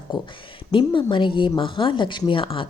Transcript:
ನಿಮ್ಮ ಮನೆಗೆ ಮಹಾಲಕ್ಷ್ಮಿಯ.